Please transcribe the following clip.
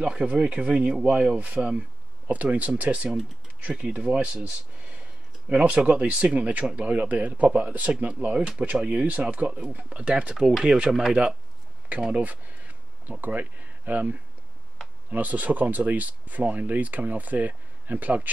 Like a very convenient way of doing some testing on tricky devices. And also I've got the Siglent electronic load up there, the proper Siglent load, which I use, and I've got an adapter board here which I made up, kind of, not great. And I just hook onto these flying leads coming off there and plug